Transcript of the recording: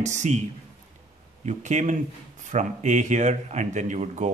C, you came in from A here and then you would go